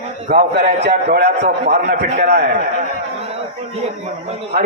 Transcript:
गावकऱ्याच्या डोळ्याचं पारणं फिटलेलं आहे.